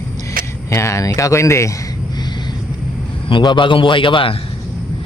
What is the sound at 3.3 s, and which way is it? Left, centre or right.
A man's voice, left.